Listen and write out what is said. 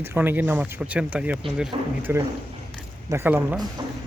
অনেকে নামাজ পড়ছেন, তাই আপনাদের ভিতরে দেখালাম না।